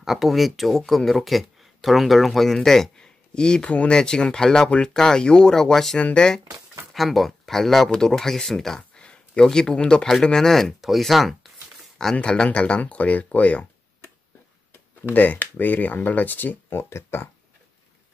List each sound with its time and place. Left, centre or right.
0.0 s speech: centre
5.9 s speech: left
6.9 s speech: centre
12.2 s speech: centre
15.1 s speech: left
16.7 s speech: left